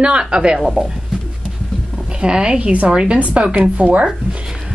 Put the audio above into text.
Not available. Okay, he's already been spoken for.